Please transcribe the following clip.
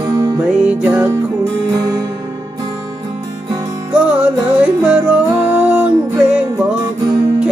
ไม่อยากคุย ก็เลยมาร้องเพลงบอก